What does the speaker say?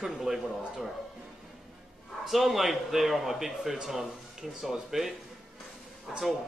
Couldn't believe what I was doing. So I'm laying there on my big futon king-size bed. It's all